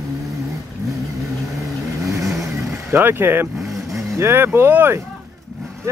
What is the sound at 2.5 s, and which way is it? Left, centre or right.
Vehicle, right.